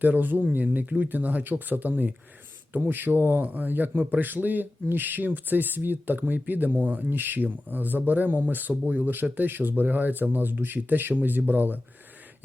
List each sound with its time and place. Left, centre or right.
0.0 s speech: right